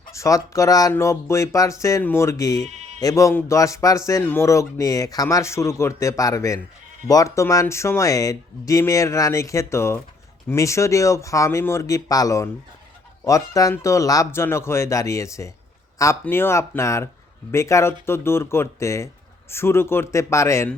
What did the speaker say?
শতকরা 90% মুরগি এবং 10% মোরগ নিয়ে খামার শুরু করতে পারবেন। বর্তমান সময়ে ডিমের রানী খ্যাত মিশরীয় ফাওমি মুরগি পালন অত্যন্ত লাভজনক হয়ে দাঁড়িয়েছে। আপনিও আপনার বেকারত্ব দূর করতে শুরু করতে পারেন।